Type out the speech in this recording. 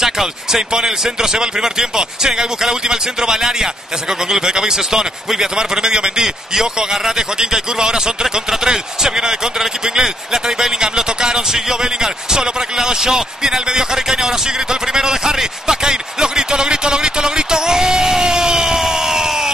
Shackles se impone el centro, se va el primer tiempo. Senegal busca la última, el centro, Valaria. La sacó con golpe de cabeza Stone. Vuelve a tomar por medio Mendy. Y ojo, agarrate Joaquín, que hay curva. Ahora son 3 contra 3. Se viene de contra el equipo inglés. La trae Bellingham, lo tocaron, siguió Bellingham. Solo para aquel lado Shaw. Viene al medio Harry Kane. Ahora sí gritó el primero de Harry. Va Kane. Lo grito, lo grito, lo grito, lo grito. ¡Gol!